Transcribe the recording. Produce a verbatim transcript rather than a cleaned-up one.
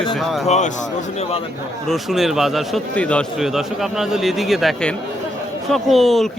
রসুনের বাজার সত্যি ধস। প্রিয় দর্শক, আপনারা যদি এদিকে দেখেন সকল।